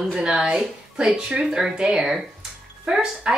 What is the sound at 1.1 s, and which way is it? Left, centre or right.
A woman's voice, centre.